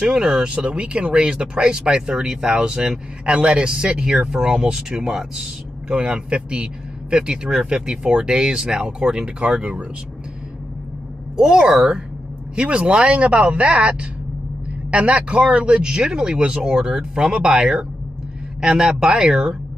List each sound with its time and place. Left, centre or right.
0.0 s speech: centre
0.6 s speech: right
11.3 s speech: centre